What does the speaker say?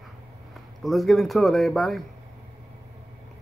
But let's get into it, everybody.